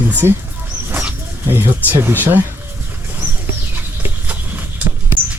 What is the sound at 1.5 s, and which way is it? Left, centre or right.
Speech, right.